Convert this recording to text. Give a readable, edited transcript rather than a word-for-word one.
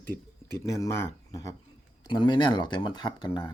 ติดแน่นมากนะครับ มันไม่แน่นหรอกแต่มันทับกันนาน